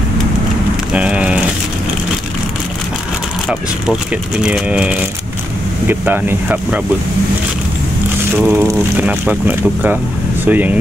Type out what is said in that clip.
Hub sprocket punya getah ni, hub rubber. So kenapa aku nak tukar? So yang